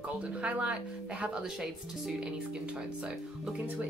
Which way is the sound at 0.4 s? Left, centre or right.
Right.